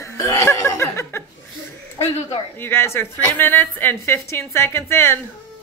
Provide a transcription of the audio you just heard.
I'm so sorry. You guys are 3 minutes and 15 seconds in.